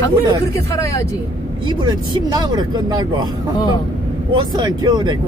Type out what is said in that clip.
당연히 그렇게 살아야지. 이불은 침낭으로 끝나고 옷은 겨울에.